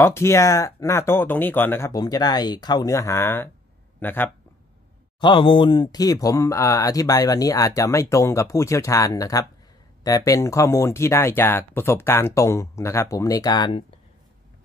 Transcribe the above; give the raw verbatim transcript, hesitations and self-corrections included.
ขอเคลียร์หน้าโต๊ะตรงนี้ก่อนนะครับ ผมจะได้เข้าเนื้อหา นะครับ ข้อมูลที่ผมอธิบายวันนี้อาจจะไม่ตรงกับผู้เชี่ยวชาญนะครับ แต่เป็นข้อมูลที่ได้จากประสบการณ์ตรงนะครับ ผมในการ